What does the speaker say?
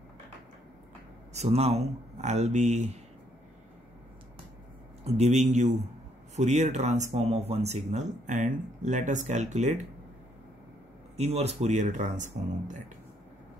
So now I'll be giving you Fourier transform of one signal and let us calculate inverse Fourier transform of that.